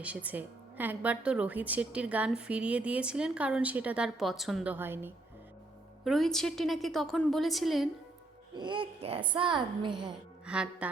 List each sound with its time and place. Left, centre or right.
0.0 s a woman's voice: centre
8.5 s speech: centre
10.4 s a woman's voice: centre